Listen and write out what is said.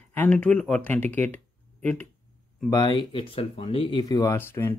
and it will authenticate it by itself only. If you ask to